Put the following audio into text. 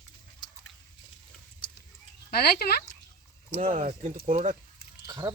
ভালো লাগছে মা? না, কিন্তু কোনোটা খারাপ।